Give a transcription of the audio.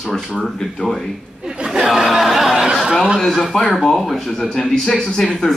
Sorcerer Godoy. My spell is a fireball, which is a 10d6 of saving throw.